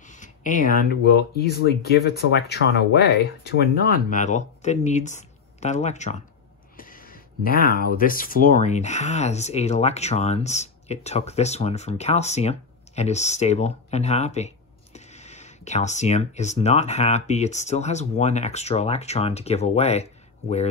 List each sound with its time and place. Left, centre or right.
0.1 s speech: left